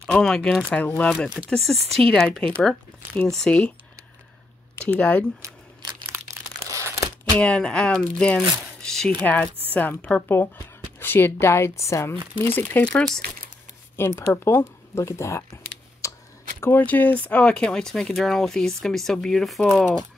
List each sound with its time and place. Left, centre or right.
0.0 s speech: centre
4.8 s speech: centre
5.4 s speech: right
7.3 s speech: centre
9.2 s speech: left
12.4 s speech: left
12.9 s speech: centre
13.9 s speech: left
16.6 s speech: left; by 19.8 s centre